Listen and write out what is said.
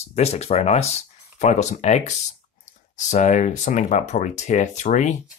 This looks very nice. Finally got some eggs. So something about probably tier 3.